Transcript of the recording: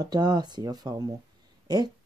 Da, sier farmor. Et.